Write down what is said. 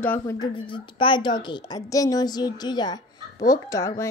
Dog, bad doggy. I didn't notice you'd do that. But look, Dogman.